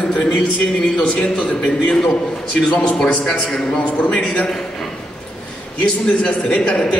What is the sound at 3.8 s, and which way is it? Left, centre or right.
Speech, left.